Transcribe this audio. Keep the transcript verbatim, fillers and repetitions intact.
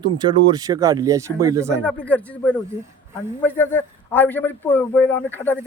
तुमच्याकडे वर्ष काढली अशी बैल आणि ती बैल सांगा. आपली घरचीच बैल होती आणि म्हणजे त्याचं आयुष्यामध्ये प- बैल आम्ही खटारी.